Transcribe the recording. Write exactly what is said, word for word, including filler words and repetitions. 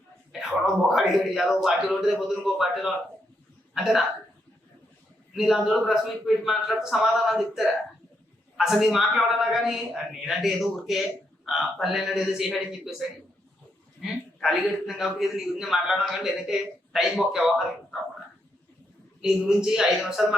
ఎవడో ఒకడి ఏదో పార్టీలో ఉంటే రేపు పొద్దున్న ఇంకో పార్టీలో ఉంటుంది, అంతేనా? నీలాంటి వాళ్ళు ప్రెస్ మీట్ పెట్టి మాట్లాడితే సమాధానాలు చెప్తారా? అసలు నీ మాట్లాడాలా కానీ నేనంటే ఏదో ఊరికే పల్లెనాడు ఏదో చేయడని చెప్పేసి అని ఖాళీగా పెడుతున్నాం కాబట్టి ఏదో నీ గురించి మాట్లాడడం కానీ లేదంటే టైం ఒక వ్యవహారం కూడా నీ గురించి ఐదు నిమిషాలు.